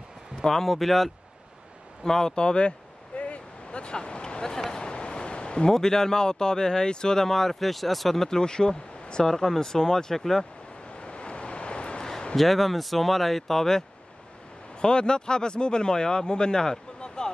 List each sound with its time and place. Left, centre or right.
0.4 s speech: centre
2.0 s speech: left
3.2 s a sound: left
5.7 s speech: centre
7.2 s speech: centre
8.2 s speech: left
11.0 s vehicle: left
12.0 s a sound: left
12.4 s speech: centre
14.8 s speech: left
17.0 s a sound: left